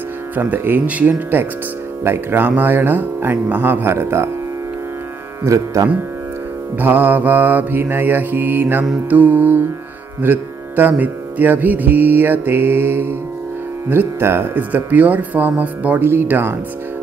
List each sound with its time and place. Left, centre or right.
0.4 s music: right
5.4 s speech: right
6.8 s music: right